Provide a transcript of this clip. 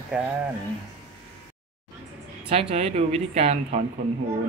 กัน ช่างจะให้ดูวิธีการถอนขนหู